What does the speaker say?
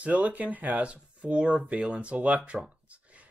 Silicon has 4 valence electrons.